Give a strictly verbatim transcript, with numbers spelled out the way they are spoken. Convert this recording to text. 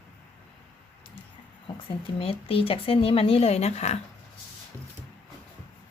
หกเซนติเมตรตีจากเส้นนี้มานี่เลยนะคะ